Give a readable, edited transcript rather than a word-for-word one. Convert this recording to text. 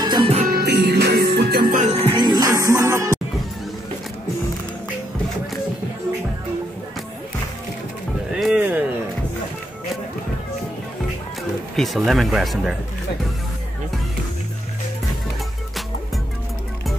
Piece of lemongrass in there.